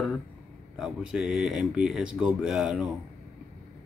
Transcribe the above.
Tapos si MPS Gov, ano.